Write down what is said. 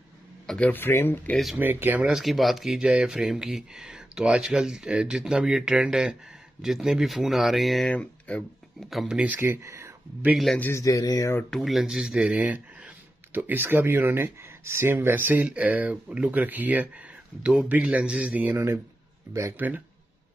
अगर फ्रेम इसमें कैमरास की बात की जाए फ्रेम की, तो आजकल जितना भी ये ट्रेंड है, जितने भी फ़ोन आ रहे हैं कंपनीज के, बिग लेंसेज दे रहे हैं और टू लेंसेज दे रहे हैं, तो इसका भी उन्होंने सेम वैसे ही लुक रखी है। दो बिग लेंसेज दिए इन्होंने बैक पे ना।